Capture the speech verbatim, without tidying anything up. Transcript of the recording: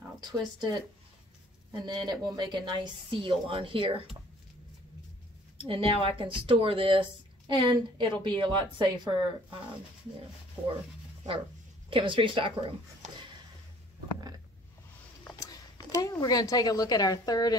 I'll twist it, and then it will make a nice seal on here. And now I can store this, and it'll be a lot safer um, you know, for our chemistry stockroom. All right. Okay, we're gonna take a look at our third.